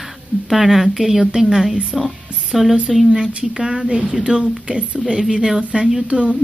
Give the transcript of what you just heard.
para que yo tenga eso. Solo soy una chica de YouTube que sube videos a YouTube.